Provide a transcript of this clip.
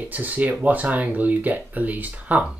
To see at what angle you get the least hum.